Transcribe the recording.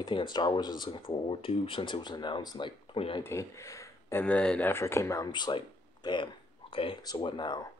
Thing in Star Wars I was looking forward to since it was announced in like 2019. And then after it came out, I'm just like, damn, okay, so what now?